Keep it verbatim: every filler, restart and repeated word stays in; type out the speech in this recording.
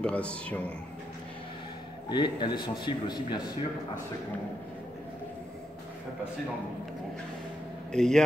Vibration. Et elle est sensible aussi, bien sûr, à ce qu'on fait passer dans le micro. Et il y a